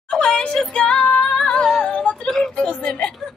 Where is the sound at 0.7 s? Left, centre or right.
Centre.